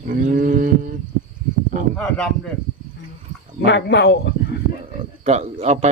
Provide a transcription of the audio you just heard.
อืม ผ้าดำเนี่ย มากเมา ก็เอาไป